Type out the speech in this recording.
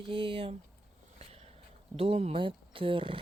До метр.